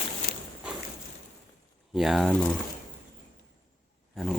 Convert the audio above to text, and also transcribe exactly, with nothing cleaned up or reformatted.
Yan o. Anong